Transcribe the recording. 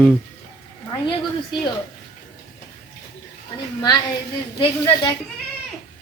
মাইয়া গরু সিও মানে মা যেগুলো দেখ।